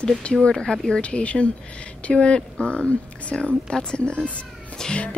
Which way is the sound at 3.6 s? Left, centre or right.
Left.